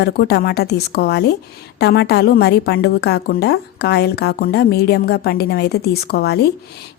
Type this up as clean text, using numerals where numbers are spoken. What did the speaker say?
వరకు టమాటా తీసుకోవాలి. టమాటాలు మరీ పండువు కాకుండా కాయలు కాకుండా మీడియంగా పండినవైతే తీసుకోవాలి.